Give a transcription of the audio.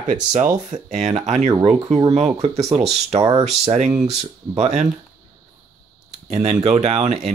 Itself, and on your Roku remote, click this little star settings button and then go down and